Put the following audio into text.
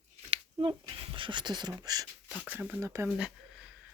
Ну, що ж ти зробиш? Так, треба, напевне,